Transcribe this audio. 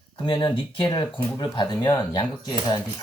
그러면은 니켈을 공급을 받으면 양극재 회사한테.